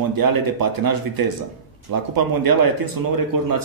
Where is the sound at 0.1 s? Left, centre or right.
Right.